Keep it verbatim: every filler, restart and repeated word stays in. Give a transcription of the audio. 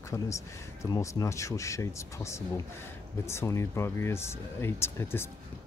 Colors, the most natural shades possible. With Sony Bravia's eight uh, disc.